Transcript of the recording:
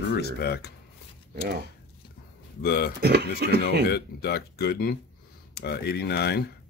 Brewers pack. Yeah. The Mr. No Hit, Doc Gooden, 89.